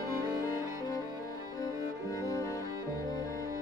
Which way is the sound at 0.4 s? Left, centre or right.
Centre.